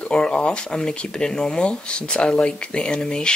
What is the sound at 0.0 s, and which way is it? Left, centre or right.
Speech, left.